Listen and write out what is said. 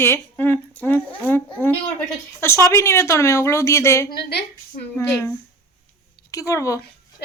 সবই নিবে তোর মেয়ে, ওগুলোও দিয়ে দে। কি করবো?